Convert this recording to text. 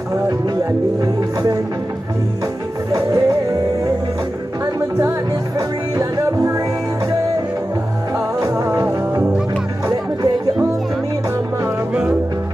Taught me a different. Yeah. And my thought is for real and a preaching. Oh, let me take you home to meet my mama.